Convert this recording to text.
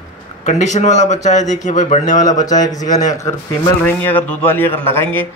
Condition वाला बच्चा है। देखिए भाई बढ़ने वाला बच्चा है, किसी का नहीं। अगर फीमेल रहेंगी, अगर दूध वाली अगर लगाएंगे।